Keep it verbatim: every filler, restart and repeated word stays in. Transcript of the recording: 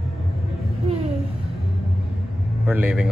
Hmm. We're leaving.